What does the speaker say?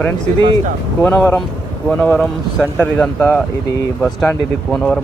Friends ఇది Kunavaram centre ఇదంతా. ఇది బస్ స్టాండ్, ఇది కూనవరం.